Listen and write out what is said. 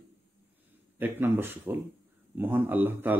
এক নম্বর সুফল, মহান আল্লাহ।